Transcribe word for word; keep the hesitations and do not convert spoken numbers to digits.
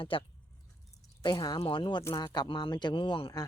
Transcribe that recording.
จาก ไปหาหมอนวดมากลับมามันจะง่วงอะ